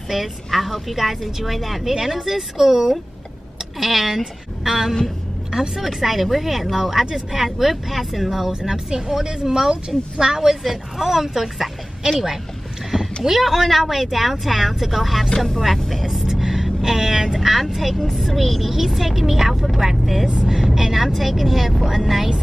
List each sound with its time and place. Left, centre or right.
0.1 s a woman's voice: centre
2.0 s a woman's voice: centre
8.5 s a woman's voice: centre
10.6 s a woman's voice: centre
16.3 s a sound: centre
16.8 s a woman's voice: centre
20.4 s a woman's voice: centre